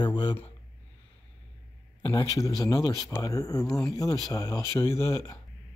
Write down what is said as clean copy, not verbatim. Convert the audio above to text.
Web. And actually there's another spider over on the other side. I'll show you that.